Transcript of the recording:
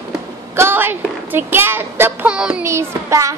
Going to get the ponies back.